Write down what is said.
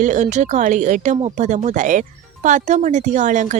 இன்று காலை 8:30 முதல் 10 மணித்தியாலங்கள்.